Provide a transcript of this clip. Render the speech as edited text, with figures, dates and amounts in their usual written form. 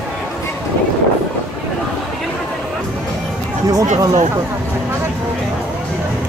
Hier rond te gaan lopen.